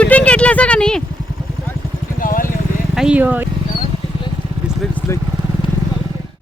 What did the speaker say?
Shooting घेतलं का नाही? अय्यो. दिसलंय दिसलंय.